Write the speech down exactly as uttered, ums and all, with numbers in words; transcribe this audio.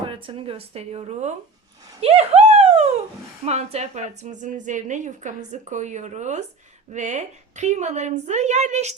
Aparatını gösteriyorum. Yuhuu! Mantı aparatımızın üzerine yufkamızı koyuyoruz ve kıymalarımızı yerleştiriyoruz.